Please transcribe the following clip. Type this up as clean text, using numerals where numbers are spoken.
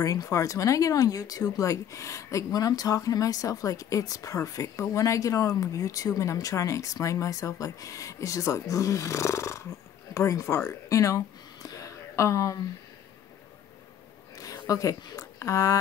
Brain farts. When I get on YouTube, like when I'm talking to myself, like it's perfect. But when I get on YouTube and I'm trying to explain myself, like it's just like brain fart, you know? Okay.